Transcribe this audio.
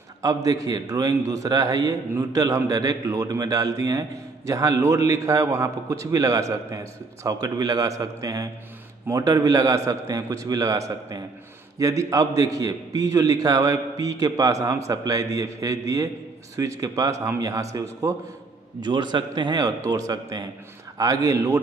अब देखिए ड्राइंग दूसरा है, ये न्यूट्रल हम डायरेक्ट लोड में डाल दिए हैं। जहाँ लोड लिखा है वहाँ पर कुछ भी लगा सकते हैं, सॉकेट भी लगा सकते हैं, मोटर भी लगा सकते हैं, कुछ भी लगा सकते हैं। यदि अब देखिए P जो लिखा हुआ है, P के पास हम सप्लाई दिए, फेज दिए, स्विच के पास हम यहाँ से उसको जोड़ सकते हैं और तोड़ सकते हैं। आगे लोड।